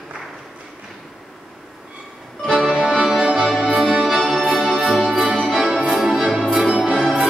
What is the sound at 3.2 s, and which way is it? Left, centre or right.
Music, right.